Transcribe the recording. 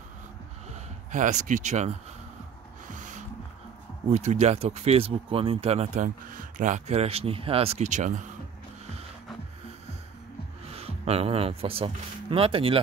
Hell's Kitchen. Úgy tudjátok Facebookon, interneten rákeresni. Hell's Kitchen. Nagyon, nagyon fasza. Na hát ennyi.